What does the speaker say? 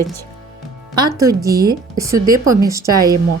А тоді сюди поміщаємо